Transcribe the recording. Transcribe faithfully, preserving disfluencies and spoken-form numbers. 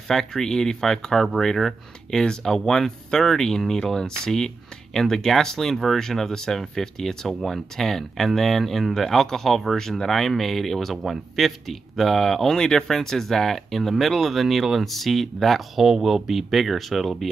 Factory E eighty-five carburetor is a one thirty needle and seat. In the gasoline version of the seven fifty, it's a one ten. And then in the alcohol version that I made, it was a one fifty. The only difference is that in the middle of the needle and seat, that hole will be bigger, so it'll be